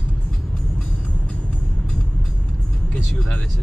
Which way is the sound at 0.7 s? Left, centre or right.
Left.